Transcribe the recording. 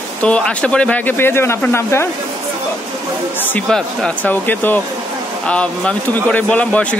তো আসলে পরে ভাইয়াকে পেয়ে যাবেন। আপনার নামটা? সিফাত। আচ্ছা, ওকে। তো আমি তুমি করে বললাম, বয়সে।